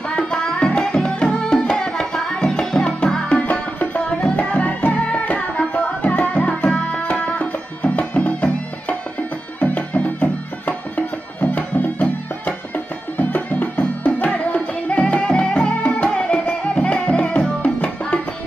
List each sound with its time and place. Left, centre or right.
0.1 s tabla: centre
6.5 s music: left